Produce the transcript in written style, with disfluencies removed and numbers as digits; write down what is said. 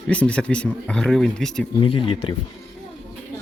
88 гривень 200 мл.